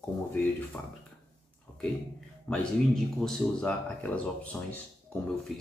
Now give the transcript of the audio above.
como veio de fábrica, ok? Mas eu indico você usar aquelas opções como eu fiz.